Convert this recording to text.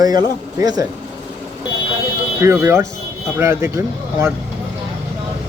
হয়ে গেল, ঠিক আছে। প্রিয় ভিউয়ার্স, আপনারা দেখলেন আমার।